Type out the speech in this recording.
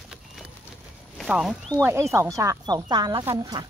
สองถ้วยเอ้ยสองจานแล้วกันค่ะ